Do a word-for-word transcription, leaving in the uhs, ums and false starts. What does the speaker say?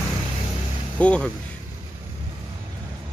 Porra, bicho.